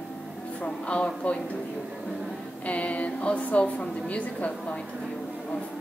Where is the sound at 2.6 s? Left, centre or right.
Left.